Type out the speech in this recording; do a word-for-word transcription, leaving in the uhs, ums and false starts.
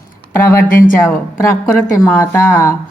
ప్రవర్తించావు. ప్రకృతి మాత.